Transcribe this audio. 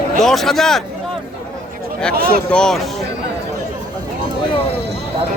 10,110।